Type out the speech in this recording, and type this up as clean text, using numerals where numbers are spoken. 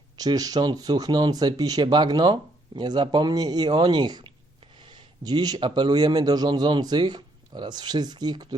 Czyszcząc cuchnące pisie bagno, nie zapomnij i o nich. Dziś apelujemy do rządzących oraz wszystkich, którzy